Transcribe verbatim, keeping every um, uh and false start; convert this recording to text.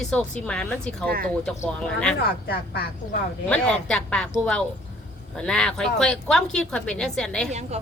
โศกสิหมานมันสิเข้าโตเจ้าของอะนะ มันออกจากปากผู้เว้าเด้ มันออกจากปากผู้เว้านะข่อยข่อยความคิดข่อยเป็นจังซั่นเด้ ยังก็